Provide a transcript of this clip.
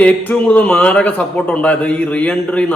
ഏറ്റവും കൂടുതൽ മാരക സപ്പോർട്ട് ഉണ്ടായത് ഈ റീ എൻട്രി.